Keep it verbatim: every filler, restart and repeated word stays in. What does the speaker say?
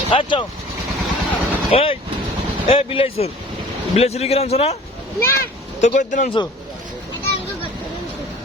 আচ্ছা, এই এই বিলাইচুর বিলাই চুরি করে আনছো না? তো কই দিন আনছো?